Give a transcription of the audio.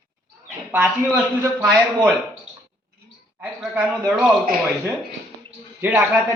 પાંચમી વસ્તુ છે ફાયરબોલ. આ એક પ્રકારનો દડો આવતો હોય છે, જે દાખલા.